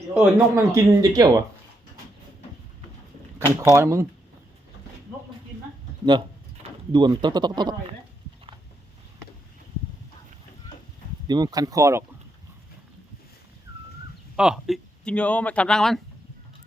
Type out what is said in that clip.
เออ นกมันกินจะเกี่ยวอ่ะ คันคอนะมึง นกมันกินนะ เนอะ ดูมันต๊อกต๊อกต๊อกต๊อก อร่อยนะ เดี๋ยวมันคันคอหรอก อ๋อ จริงเหรอ มาทำรังมัน